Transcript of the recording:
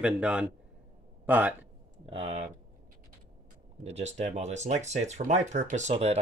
Been done, but to just demo this. And like I say, it's for my purpose so that